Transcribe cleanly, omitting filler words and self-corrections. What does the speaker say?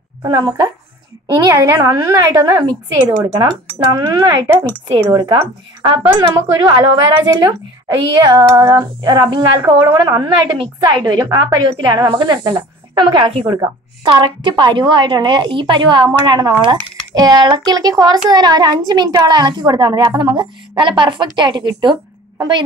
അപ്പം നമുക്ക് ഇനി അതിനെ നന്നായിട്ടൊന്ന് മിക്സ് ചെയ്ത് കൊടുക്കണം. നന്നായിട്ട് മിക്സ് ചെയ്ത് കൊടുക്കാം. അപ്പം നമുക്കൊരു അലോവേറ ജെല്ലും ഈ റബ്ബിംഗ് ആൽക്കഹോളും കൂടെ നന്നായിട്ട് മിക്സ് ആയിട്ട് വരും. ആ പരുവത്തിലാണ് നമുക്ക് നിർത്തേണ്ടത്. നമുക്ക് ഇളക്കി കൊടുക്കാം. കറക്റ്റ് പരുവമായിട്ടുണ്ട്. ഈ പരുവാകുമ്പോഴാണ് നമ്മൾ ഇളക്കി ഇളക്കി കുറച്ച് നേരം ഒരു 5 മിനിറ്റോളം ഇളക്കി കൊടുത്താൽ മതി. അപ്പം നമുക്ക് നല്ല പെർഫെക്റ്റ് ആയിട്ട് കിട്ടും. അപ്പോൾ.